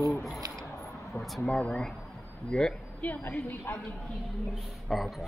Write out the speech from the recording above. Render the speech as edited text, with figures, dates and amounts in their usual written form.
For tomorrow. You good? Yeah, I just leave. I leave the keys in here. Oh, okay.